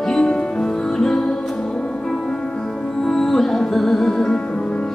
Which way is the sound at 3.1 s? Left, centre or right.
Centre.